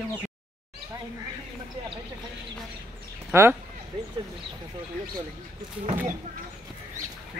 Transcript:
ها؟